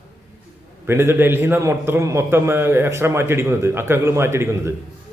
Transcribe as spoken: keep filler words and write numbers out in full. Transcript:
പിന്നെ ഇത് ഡൽഹിയിൽ നിന്നാണ് മൊത്തം മൊത്തം അക്ഷരം മാറ്റിയടിക്കുന്നത്, അക്കങ്ങൾ മാറ്റിയടിക്കുന്നത്.